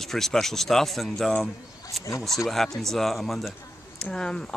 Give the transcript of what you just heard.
It's pretty special stuff, and we'll see what happens on Monday.